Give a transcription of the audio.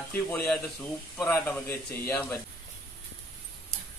അടിപൊളിയായിട്ട് സൂപ്പറായിട്ട് നമുക്ക് ചെയ്യാൻ പറ്റും.